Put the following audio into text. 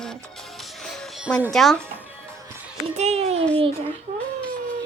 먼저 이재용입니다.